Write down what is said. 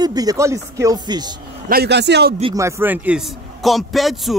Big, they call it scale fish. Now you can see how big my friend is compared to